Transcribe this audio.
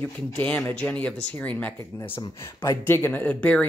You can damage any of his hearing mechanism by digging, burying.